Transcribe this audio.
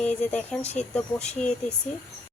এই যে দেখেন সিদ্ধ বসিয়ে দিছি।